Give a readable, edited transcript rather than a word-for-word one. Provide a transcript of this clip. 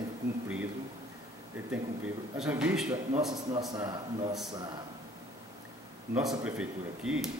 Cumprido, ele tem cumprido. Haja vista, nossa prefeitura aqui,